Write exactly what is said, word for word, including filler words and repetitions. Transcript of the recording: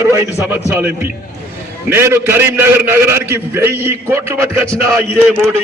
ఐదు సంవత్సరాలు ఎంపీ. నేను కరీంనగర్ నగరానికి వెయ్యి కోట్లు పట్టుకొచ్చిన ఇదే మోడీ.